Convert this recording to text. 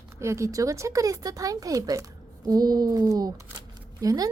여기 이쪽은 체크리스트 timetable. 오, 얘는